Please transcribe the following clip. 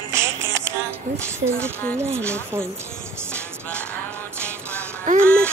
Where's the yeah, my phone.